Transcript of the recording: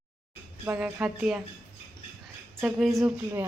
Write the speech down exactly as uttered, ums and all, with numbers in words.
बघा खातीया. सगळी झोपलोया.